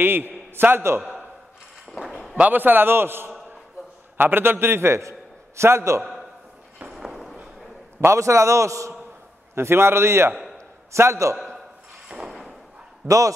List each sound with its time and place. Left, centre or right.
0.0 s a man's voice: right
2.0 s a sound: centre
2.5 s a man's voice: right
6.9 s a sound: centre
8.0 s a man's voice: right
9.6 s a man's voice: right
10.9 s a man's voice: right
12.3 s thump: centre
13.0 s speech: right